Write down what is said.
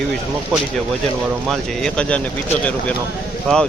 23 મગફળી છે, વજનવાળો માલ છે. 1075 રૂપિયાનો ભાવ.